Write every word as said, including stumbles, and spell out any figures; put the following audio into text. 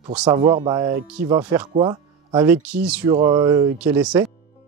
pour savoir bah, qui va faire quoi, avec qui sur euh, quel essai.